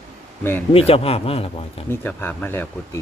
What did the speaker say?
แม่น มีเจ้าภาพมาแล้วบ่อาจารย์ มีเจ้าภาพมาแล้วกุฏิ